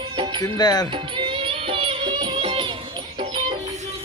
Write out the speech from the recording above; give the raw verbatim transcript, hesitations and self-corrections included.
তিনবার।